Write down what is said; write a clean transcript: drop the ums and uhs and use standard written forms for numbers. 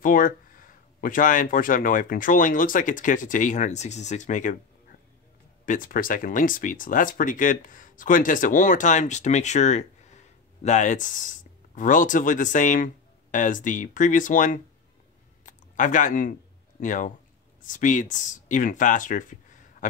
Which I unfortunately have no way of controlling. It looks like it's connected to 866 megabits per second link speed, so that's pretty good. Let's go ahead and test it one more time just to make sure that it's relatively the same as the previous one. I've gotten, you know, speeds even faster. I've